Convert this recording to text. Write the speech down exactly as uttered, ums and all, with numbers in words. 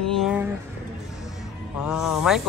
Here. Wow, Michael.